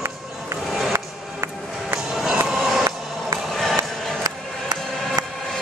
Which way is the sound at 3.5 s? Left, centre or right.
Centre.